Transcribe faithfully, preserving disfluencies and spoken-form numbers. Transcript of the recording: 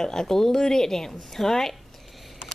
I glued it down. All right.